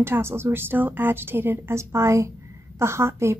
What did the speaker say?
Tassels were still agitated as by the hot vapor.